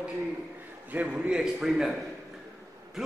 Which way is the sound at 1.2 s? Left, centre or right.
Centre.